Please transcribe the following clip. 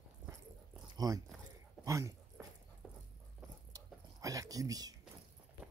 Rony, Rony. Olha aqui, bicho.